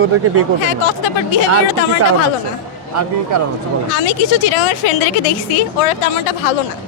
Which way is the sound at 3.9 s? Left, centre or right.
Left.